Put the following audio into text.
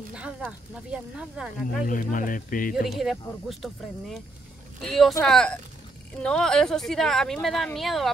Nada, no había nada en la calle, nada. Mal espíritu. Yo dije, de por gusto frené. Y, o sea, no, eso sí da, a mí me da miedo, ¿va?